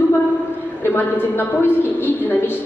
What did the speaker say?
Ремаркетинг на поиске и динамический.